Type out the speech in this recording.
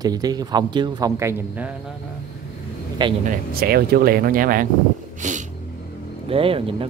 Thì cái phong chứ phong cây nhìn nó cái cây nhìn nó đẹp, sẹo trước liền luôn nha các bạn. Đế rồi nhìn nó.